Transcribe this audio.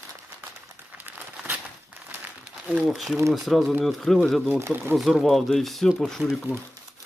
Ох, ще воно сразу не відкрилося, я думав, так розорвав, да і все по шурику.